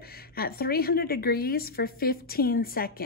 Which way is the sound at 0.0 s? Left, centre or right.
Left.